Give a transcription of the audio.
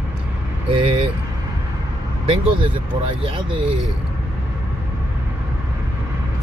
Vengo desde por allá de